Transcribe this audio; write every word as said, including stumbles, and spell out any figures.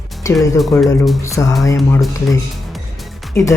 ತಿಳಿದುಕೊಳ್ಳಲು ಸಹಾಯ ಮಾಡುತ್ತದೆ. ಇದರ.